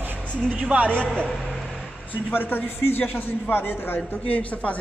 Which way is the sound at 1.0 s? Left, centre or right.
Centre.